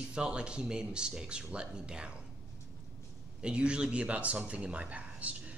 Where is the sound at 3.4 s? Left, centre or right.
Centre.